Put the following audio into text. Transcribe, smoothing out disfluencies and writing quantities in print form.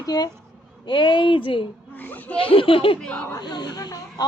এই যে।